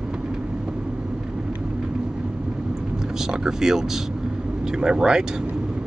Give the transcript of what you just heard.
Have soccer fields to my right.